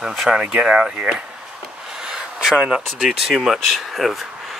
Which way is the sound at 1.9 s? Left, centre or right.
Centre.